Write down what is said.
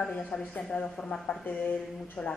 Que ya sabéis que ha entrado a formar parte del Mucho.